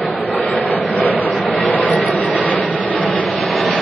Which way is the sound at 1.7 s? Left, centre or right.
Left.